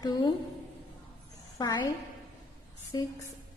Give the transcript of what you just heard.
2 5 6.